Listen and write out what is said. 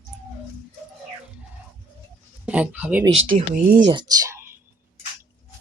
একভাবে বৃষ্টি হয়েই যাচ্ছে।